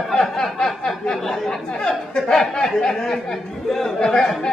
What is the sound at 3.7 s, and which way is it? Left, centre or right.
Speech, centre.